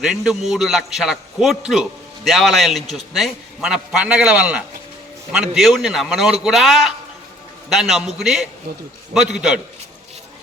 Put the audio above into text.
2-3 లక్షల కోట్లు దేవాలయాల నుంచి వస్తున్నాయి మన పండగల వలన. మన దేవుణ్ణి నమ్మనోడు కూడా దాన్ని అమ్ముకుని బతుకుతాడు.